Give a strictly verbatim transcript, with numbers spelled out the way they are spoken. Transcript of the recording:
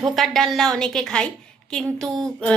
ধোকার ডালনা অনেকে খাই, কিন্তু।